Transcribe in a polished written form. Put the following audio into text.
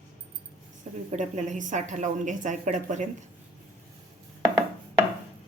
सगळीकडे आपल्याला ही साठा लावून घ्यायचा आहे कडेपर्यंत.